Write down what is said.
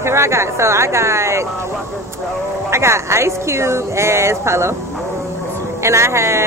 Here I got, so I got Ice Cube as Polo, and I